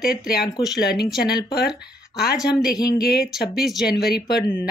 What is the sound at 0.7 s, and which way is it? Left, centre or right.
Speech, centre.